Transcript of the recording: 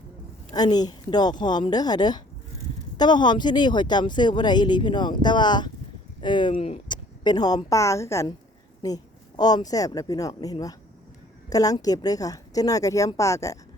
อันนี้ดอกหอมเด้อค่ะเด้อ แต่ว่าหอมชนิดนี้ข่อยจำชื่อบ่ได้อีหลีพี่น้อง แต่ว่า เป็นหอมป่าคือกัน นี่อ้อมแซ่บแล้วพี่น้องนี่เห็นบ่ กำลังเก็บเลยค่ะจักหน่อยกระเทียมป่าก็